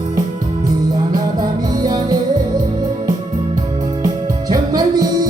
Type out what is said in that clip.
미안하다 미안해 정말.